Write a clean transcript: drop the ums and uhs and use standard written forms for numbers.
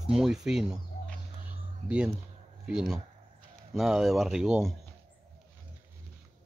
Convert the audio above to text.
Muy fino, bien fino, nada de barrigón.